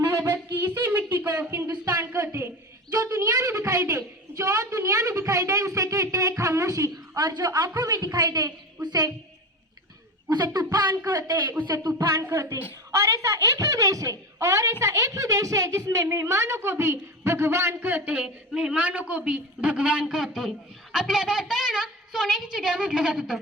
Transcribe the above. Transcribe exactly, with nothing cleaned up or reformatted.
मोहब्बत की इसी मिट्टी को हिंदुस्तान कहते हैं। जो दुनिया में दिखाई दे, जो दुनिया में दिखाई दे, उसे कहते हैं खामोशी और जो आंखों में दिखाई दे, उसे उसे तूफान कहते हैं, उसे तूफान कहते हैं। और ऐसा एक ही देश है, और ऐसा एक ही देश है जिसमें मेहमानों को भी भगवान कहते हैं, मेहमानों को भी भगवान कहते हैं। आपल्या भारताला ना सोन्याची चिडिया म्हटलं जात होतं।